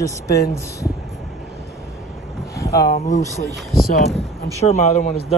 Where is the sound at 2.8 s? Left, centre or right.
Left.